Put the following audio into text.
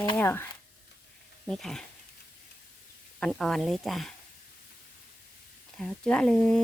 ว นี่ค่ะ อ่อนๆเลยจ้ะ ขาวจั๊วะเล